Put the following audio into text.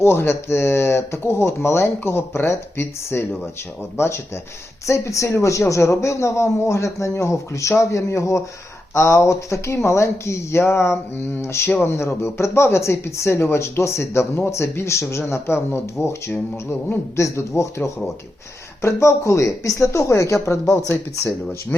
Огляд такого от маленького предпідсилювача. От бачите, цей підсилювач я вже робив на вам огляд на нього, включав я його. А от такий маленький я ще вам не робив. Придбав я цей підсилювач досить давно, це більше вже, напевно, двох чи, можливо, ну, десь до 2-3 років. Придбав коли? Після того, як я придбав цей підсилювач.